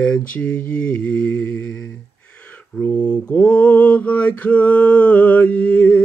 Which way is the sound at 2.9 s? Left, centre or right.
Centre.